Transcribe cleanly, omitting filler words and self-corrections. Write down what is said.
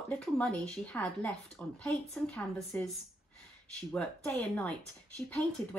Little money she had left on paints and canvases. She worked day and night. She painted.